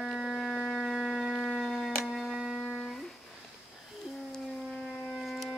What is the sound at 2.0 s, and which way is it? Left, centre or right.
Music, centre.